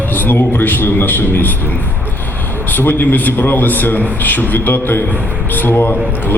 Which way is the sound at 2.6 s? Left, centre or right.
Left.